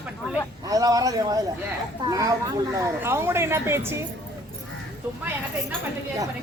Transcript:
அதெல்லாம் வராது என் வாயில. நான் புள்ள வரும். அவங்க கூட என்ன பேச்சு? சும்மா எனக்கு என்ன பண்றது?